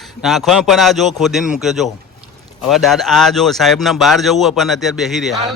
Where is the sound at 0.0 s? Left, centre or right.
Centre.